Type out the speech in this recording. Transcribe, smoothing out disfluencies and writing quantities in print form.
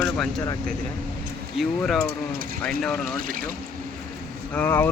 Puncture ಆಗ್ತಾಯಿದ್ರೆ ಇವರವರು ಅಣ್ಣವರು ನೋಡಿಬಿಟ್ಟು. ಅವರು.